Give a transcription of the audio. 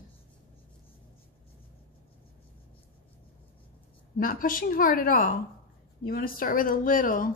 I'm not pushing hard at all. You want to start with a little.